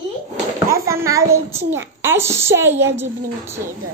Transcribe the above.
E essa maletinha é cheia de brinquedos.